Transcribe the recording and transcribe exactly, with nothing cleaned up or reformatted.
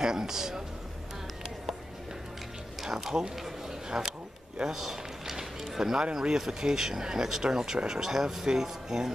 Repentance. Have hope, have hope, yes, but not in reification and external treasures. Have faith in